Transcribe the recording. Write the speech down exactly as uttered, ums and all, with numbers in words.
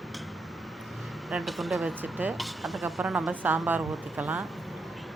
ரெண்டு துண்டை வச்சுட்டு அதுக்கப்புறம் நம்ம சாம்பார் ஊற்றிக்கலாம்.